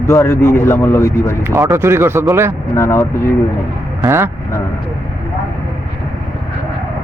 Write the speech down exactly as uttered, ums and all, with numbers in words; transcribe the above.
দুয়ারে দিয়ে গেছিলাম, ওর লগে দিয়ে গেছিলাম। অটো চুরি করছ বলে? না না, অটো চুরি করি নাই। হ্যাঁ? না না।